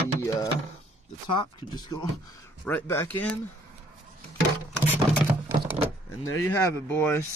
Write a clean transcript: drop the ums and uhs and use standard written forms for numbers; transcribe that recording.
The top could just go right back in. And there you have it, boys.